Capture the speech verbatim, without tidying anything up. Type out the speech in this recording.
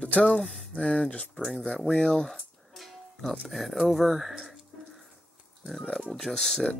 The toe, and just bring that wheel up and over, and that will just sit.